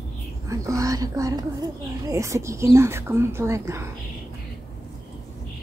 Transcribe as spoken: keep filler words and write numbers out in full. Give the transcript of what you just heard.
Agora, agora, agora, agora. Esse aqui que não ficou muito legal.